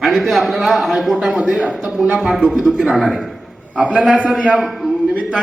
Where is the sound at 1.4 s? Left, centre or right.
Right.